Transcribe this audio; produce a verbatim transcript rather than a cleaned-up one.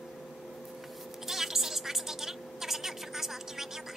The day after Sadie's Boxing Day dinner, there was a note from Oswald in my mailbox.